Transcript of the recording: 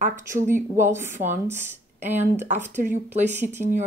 actually Wolfons, and after you place it in your